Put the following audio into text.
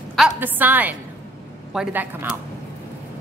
Oh, the sun. Why did that come out?